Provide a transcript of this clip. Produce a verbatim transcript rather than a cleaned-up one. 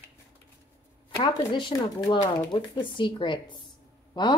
Proposition of love. What's the secrets? Well,